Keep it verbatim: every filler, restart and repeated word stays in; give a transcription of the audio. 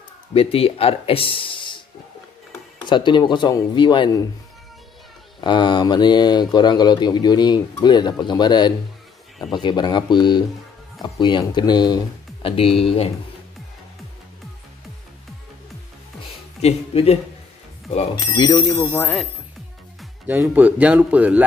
Bateri R S satu lima kosong V satu. Ah, maknanya korang kalau tengok video ni boleh dapat gambaran nak pakai barang apa, apa yang kena ada kan. Okey, tu je. Kalau video ni bermanfaat, jangan lupa, jangan lupa like.